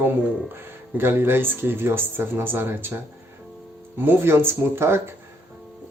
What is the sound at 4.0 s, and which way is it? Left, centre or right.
Speech, right.